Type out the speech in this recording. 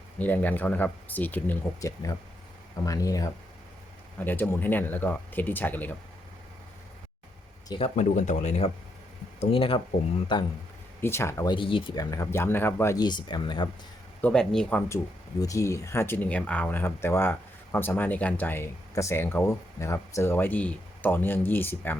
นี่แรงดันเขานะครับ 4.167 นะครับ ประมาณนี้นะครับ เดี๋ยวจะหมุนให้แน่นแล้วก็ test discharge กันเลยครับ โอเคครับ มาดูกันต่อเลยนะครับ ตรงนี้นะครับผมตั้ง discharge เอาไว้ที่ 20 แอมป์นะครับ ย้ำนะครับว่า 20 แอมป์นะครับ ตัวแบตมีความจุอยู่ที่ 5.1 แอมป์อาวนะครับ แต่ว่าความสามารถในการจ่ายกระแสของเขานะครับเซอร์เอาไว้ที่ต่อเนื่อง 20 แอมป์